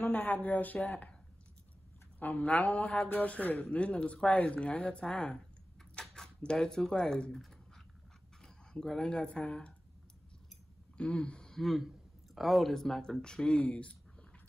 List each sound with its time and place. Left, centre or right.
0.0 s a man's voice: left
2.1 s a man's voice: left
11.0 s speech: centre
11.4 s speech: centre